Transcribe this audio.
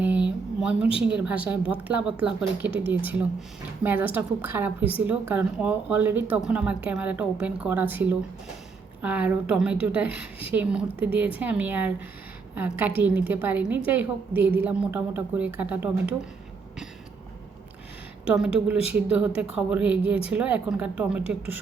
ময়মনসিংহের ভাষায় বতলা বতলা করে কেটে দিয়েছিল। মেজাজটা খুব খারাপ হয়েছিল, কারণ অলরেডি তখন আমার ক্যামেরাটা ওপেন করা ছিল, আর ও টমেটোটা সেই মুহূর্তে দিয়েছে, আমি আর কাটিয়ে নিতে পারিনি। যাই হোক, দিয়ে দিলাম মোটা মোটা করে কাটা টমেটো। টমেটোগুলো সিদ্ধ হতে খবর হয়ে গিয়েছিল। এখনকার টমেটো একটু।